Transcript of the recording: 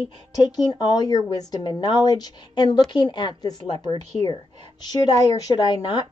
Taking all your wisdom and knowledge and looking at this leopard here. Should I or should I not?